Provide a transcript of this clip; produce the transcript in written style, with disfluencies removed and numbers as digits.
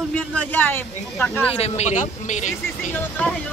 Durmiendo allá en Punta Cana. Miren, miren, miren. Sí, yo lo traje.